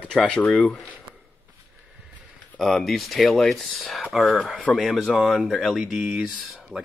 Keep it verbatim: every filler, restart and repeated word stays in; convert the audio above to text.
The Trasharoo. Um, these taillights are from Amazon. They're L E Ds. Like